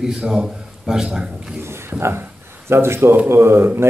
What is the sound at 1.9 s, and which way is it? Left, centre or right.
A man's voice, right.